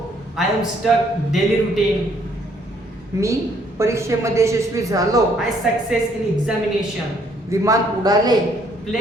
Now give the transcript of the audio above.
I am stuck daily routine. मी परीक्षेमध्ये यशस्वी झालो. I success in examination. विमान उडाले.